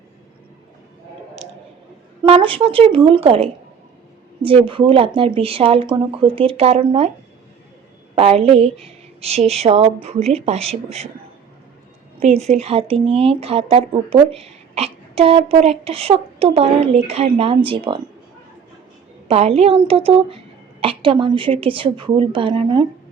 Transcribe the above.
মানুষ মাত্রই ভুল করে। যে ভুল আপনার বিশাল কোনো ক্ষতির কারণ নয়, পারলে সে সব ভুলের পাশে বসুন। পেন্সিল হাতে নিয়ে খাতার উপর একটার পর একটা শক্ত বানান লেখার নাম জীবন। পারলে অন্তত একটা মানুষের কিছু ভুল বানানোর।